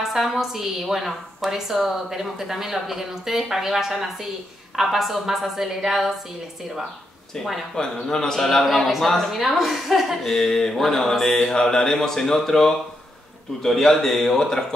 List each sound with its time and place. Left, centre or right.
0.0 s a woman's voice: centre
7.3 s speech: centre
7.7 s mantra: centre
8.4 s a woman's voice: centre
10.3 s mantra: centre